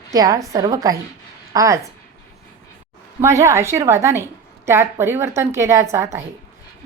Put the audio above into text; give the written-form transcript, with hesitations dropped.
त्या सर्व काही आज माझ्या आशीर्वादाने त्यात परिवर्तन केल्या जात आहे.